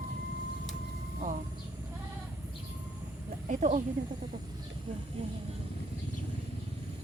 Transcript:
Oh. Ito, oh, yun, ito. Yun.